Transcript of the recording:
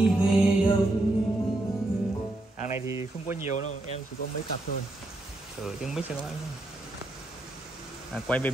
Hàng này thì không có nhiều đâu, em chỉ có mấy cặp thôi. Thử tiếng mic cho các bác nhé. Quay về.